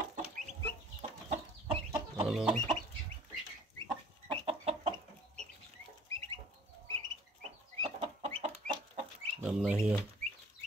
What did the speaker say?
Naona namna hiyo.